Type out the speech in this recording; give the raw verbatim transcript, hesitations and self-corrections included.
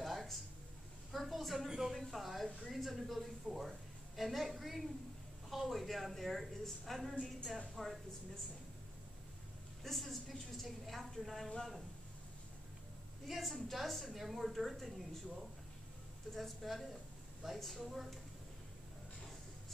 Purple's under building five, green's under building four, and that green hallway down there is underneath that part that's missing. This is picture was taken after nine eleven. You get some dust in there, more dirt than usual, but that's about it. Lights still work.